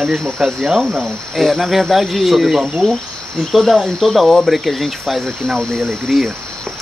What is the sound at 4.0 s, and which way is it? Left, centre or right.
Cricket, centre.